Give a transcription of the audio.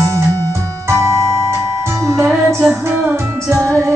แม้จะห้ามใจ